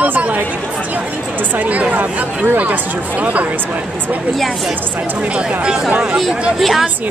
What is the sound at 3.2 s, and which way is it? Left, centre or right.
Speech, right.